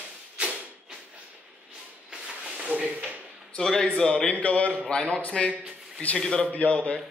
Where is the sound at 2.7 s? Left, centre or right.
Right.